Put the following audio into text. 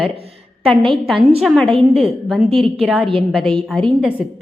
தன்னை தஞ்சமடைந்து வந்திருக்கிறார் என்பதை அறிந்த.